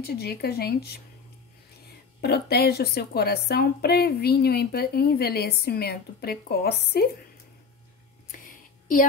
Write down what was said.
Dica, gente. Protege o seu coração, previne o envelhecimento precoce e